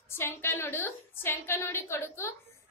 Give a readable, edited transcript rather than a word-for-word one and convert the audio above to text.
శంకనుడు, శంకనుడి కొడుకు.